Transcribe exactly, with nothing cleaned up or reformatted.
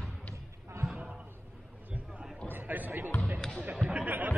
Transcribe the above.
係。